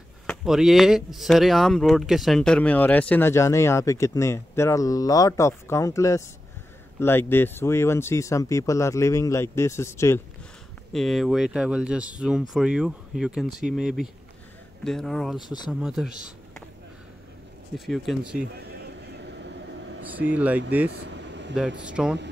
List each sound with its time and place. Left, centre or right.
0.3 s speech: centre
10.9 s speech: centre
15.4 s speech: centre
15.8 s speech: centre
17.7 s speech: centre
18.4 s a sound: right
20.3 s speech: centre
20.9 s air conditioning: right
21.9 s speech: centre